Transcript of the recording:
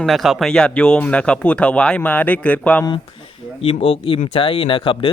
นะครับ ให้ญาติโยมนะครับ ผู้ถวายมาได้เกิดความ อิ่มอกอิ่มใจนะครับเด้อ